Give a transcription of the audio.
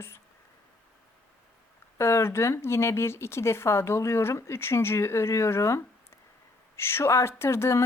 Ördüm. Yine bir iki defa doluyorum. Üçüncüyü örüyorum. Şu arttırdığımız